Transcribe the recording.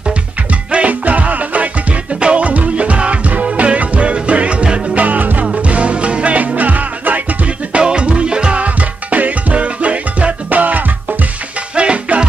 Hey, star, I'd like to get to know who you are. They serve drinks at the bar. Hey, star, I'd like to get to know who you are. They serve drinks at the bar. Hey, star.